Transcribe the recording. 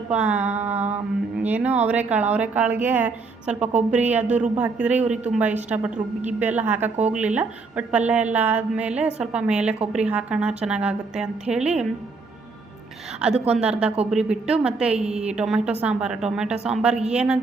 ಸ್ವಲ್ಪ ಏನು ಅವರೆಕಾಳಿಗೆ ಸ್ವಲ್ಪ ಕೊಬ್ಬರಿ ಅದು ರುಬ್ಬಿ ಹಾಕಿದರೆ ಇವ್ರಿಗೆ ತುಂಬ ಇಷ್ಟ. ಬಟ್ ರುಬ್ಬಿ ಗಿಬ್ಬಿ ಎಲ್ಲ ಹಾಕಕ್ಕೆ ಹೋಗಲಿಲ್ಲ. ಬಟ್ ಪಲ್ಯ ಎಲ್ಲ ಆದಮೇಲೆ ಸ್ವಲ್ಪ ಮೇಲೆ ಕೊಬ್ಬರಿ ಹಾಕೋಣ, ಚೆನ್ನಾಗಾಗುತ್ತೆ ಅಂಥೇಳಿ ಅದಕ್ಕೊಂದು ಅರ್ಧ ಕೊಬ್ಬರಿ ಬಿಟ್ಟು, ಮತ್ತು ಈ ಟೊಮೆಟೊ ಸಾಂಬಾರು ಏನಂತ.